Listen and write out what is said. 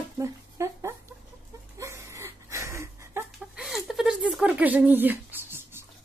Да подожди, сколько же не ешь.